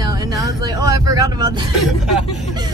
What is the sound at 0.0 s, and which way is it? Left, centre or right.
Vehicle, centre.